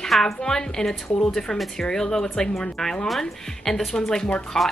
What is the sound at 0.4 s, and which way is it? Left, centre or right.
Speech, centre.